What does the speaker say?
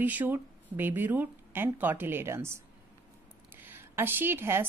Shoot, baby root and cotyledons. A sheet has